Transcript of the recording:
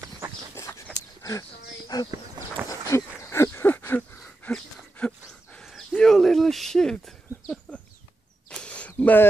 You little shit. Man.